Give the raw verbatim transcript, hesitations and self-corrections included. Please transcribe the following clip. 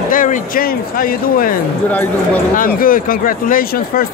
Derrick James, how you doing? Good, how you doing, brother? What's up? I'm good. Congratulations, first.